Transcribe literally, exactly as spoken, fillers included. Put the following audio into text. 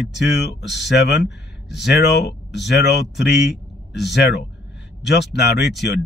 Two seven zero zero three zero. Just narrate your.